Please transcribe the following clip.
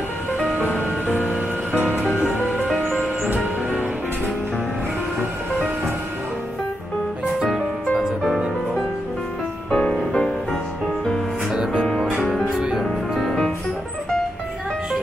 这就是他家的面包，他家面包里面最有名、最有名的是。